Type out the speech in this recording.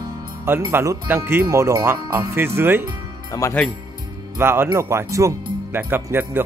Ấn vào nút đăng ký màu đỏ ở phía dưới màn hình và ấn vào quả chuông để cập nhật được.